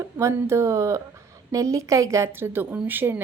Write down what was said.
ಒಂದು ನೆಲ್ಲಿಕಾಯಿ ಗಾತ್ರದ್ದು ಹುಣಸೆಹಣ್ಣು.